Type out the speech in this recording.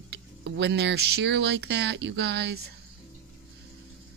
When they're sheer like that, you guys,